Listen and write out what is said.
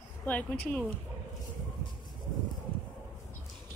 Vai, continua.